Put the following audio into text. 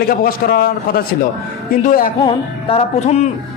তালিকা প্রকাশ করার কথা ছিল, কিন্তু এখন তারা প্রথম